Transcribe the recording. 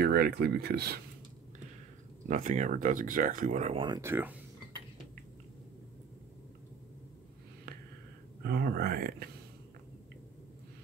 Theoretically, because nothing ever does exactly what I want it to. All right.